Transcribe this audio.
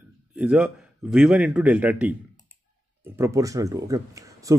is a V1 into delta T proportional to, okay. So